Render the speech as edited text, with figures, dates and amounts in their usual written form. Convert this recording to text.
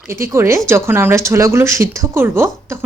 এতে করে যখন আমরা ছোলাগুলো সিদ্ধ করব তখন